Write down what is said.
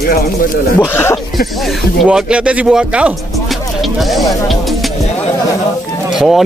บวกแล้วแต่สิบวก เอา พอ